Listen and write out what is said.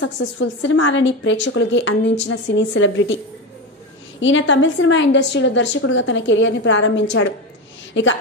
Successful సినిమాలని ప్రేక్షకులకి అందించిన సినీ సెలబ్రిటీ. ఈయన తమిళ సినిమా ఇండస్ట్రీలో దర్శకుడుగా తన కెరియర్ని ప్రారంభించాడు. ఇక